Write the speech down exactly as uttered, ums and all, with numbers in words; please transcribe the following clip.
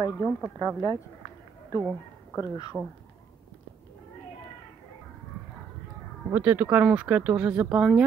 Пойдем поправлять ту крышу. Вот эту кормушку я тоже заполняю.